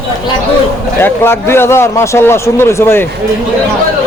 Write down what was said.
1,02,000। মাশাল্লাহ, সুন্দর হয়েছে ভাই।